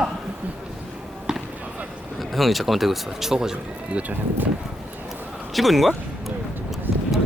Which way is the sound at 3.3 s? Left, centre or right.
Centre.